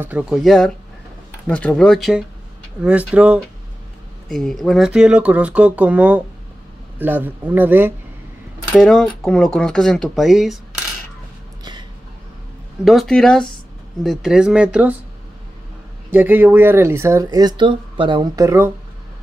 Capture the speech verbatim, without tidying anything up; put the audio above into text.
Nuestro collar, nuestro broche, nuestro, eh, bueno, esto yo lo conozco como la, una D, pero como lo conozcas en tu país. Dos tiras de tres metros, ya que yo voy a realizar esto para un perro.